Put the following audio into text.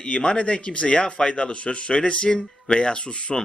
İman eden kimse ya faydalı söz söylesin veya sussun.